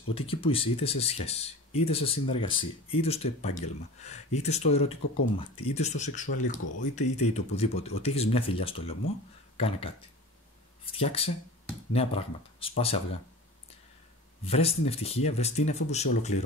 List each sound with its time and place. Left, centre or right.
0.1 s speech: centre
10.9 s speech: centre
14.4 s speech: centre